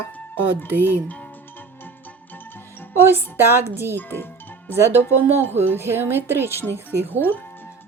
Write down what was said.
1. Ось так, діти, за допомогою геометричних фігур.